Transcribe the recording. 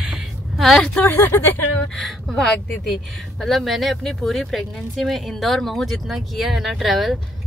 हर थोड़ी थोड़ी देर में भागती थी। मतलब मैंने अपनी पूरी प्रेगनेंसी में इंदौर महू जितना किया है ना ट्रैवल,